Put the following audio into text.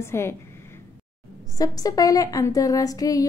है। सबसे पहले अंतर्राष्ट्रीय।